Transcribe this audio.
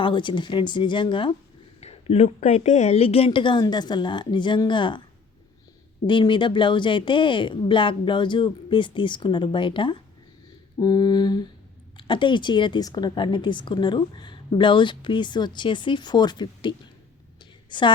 బాగా వచ్చింది ఫ్రెండ్స్. నిజంగా లుక్ అయితే ఎలిగెంట్గా ఉంది అసలు నిజంగా. దీని మీద బ్లౌజ్ అయితే black blouse piece తీసుకున్నారు బయట. అయితే ఈ చీర తీసుకున్న కాడనే తీసుకున్నారు. బ్లౌజ్ పీస్ వచ్చేసి 450.